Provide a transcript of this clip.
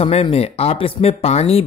समय में आप इसमें पानी